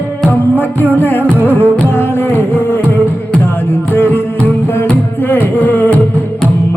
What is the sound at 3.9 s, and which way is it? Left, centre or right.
Music, left.